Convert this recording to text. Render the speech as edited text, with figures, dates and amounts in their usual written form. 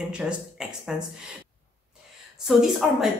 Interest expense. So these are my